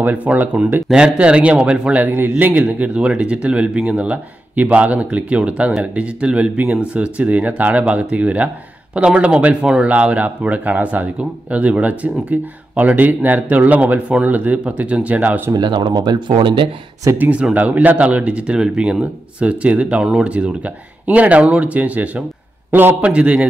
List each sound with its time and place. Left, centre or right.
0.0 s speech: right
0.8 s speech: centre
9.8 s speech: centre
15.5 s speech: right
17.2 s a man's voice: centre
22.9 s speech: centre